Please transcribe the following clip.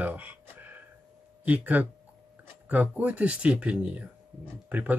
И как в какой-то степени преподаватель.